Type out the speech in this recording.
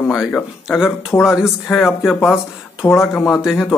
कमाएगा। अगर थोड़ा रिस्क है आपके पास, थोड़ा कमाते हैं तो।